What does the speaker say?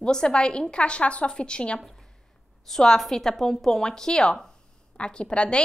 Você vai encaixar sua fitinha, sua fita pompom aqui, ó, aqui pra dentro.